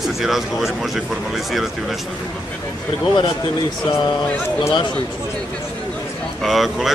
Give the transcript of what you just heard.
Se ti razgovori možda i formalizirati u nešto drugo. Pregovarate li sa Glavaševićem? Kolega